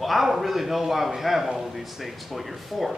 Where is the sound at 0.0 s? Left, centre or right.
Centre.